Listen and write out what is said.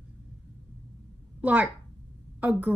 Like a